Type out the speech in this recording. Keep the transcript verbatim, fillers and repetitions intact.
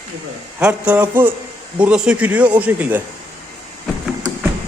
Her tarafı burada sökülüyor o şekilde.